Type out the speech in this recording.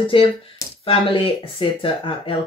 Positive family zitten.